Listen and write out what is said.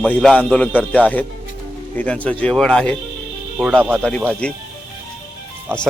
महिला आंदोलनकर्त्या आहेत. हे त्यांचं जेवण आहे, कोरडा भात आणि भाजी. असं.